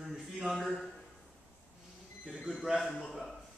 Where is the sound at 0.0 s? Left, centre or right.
Centre.